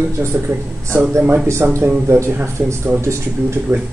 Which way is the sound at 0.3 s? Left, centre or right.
Right.